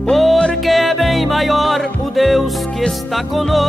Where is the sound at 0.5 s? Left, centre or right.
Centre.